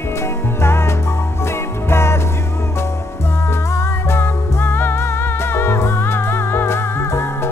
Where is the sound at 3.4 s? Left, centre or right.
Left.